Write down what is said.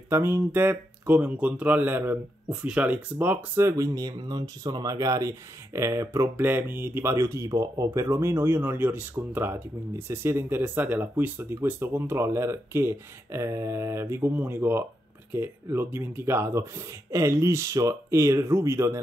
Perfettamente come un controller ufficiale Xbox, quindi non ci sono magari problemi di vario tipo, o perlomeno io non li ho riscontrati. Quindi se siete interessati all'acquisto di questo controller, che vi comunico perché l'ho dimenticato, è liscio e ruvido.